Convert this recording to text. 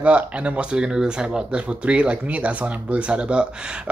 I know most of you are gonna be really excited about Deadpool 3, like me. That's one I'm really excited about.